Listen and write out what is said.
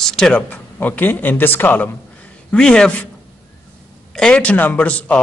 Stirrup. Okay, in this column we have 8 numbers.